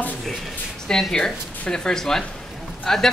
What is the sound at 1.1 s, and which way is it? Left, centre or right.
A woman's voice, centre.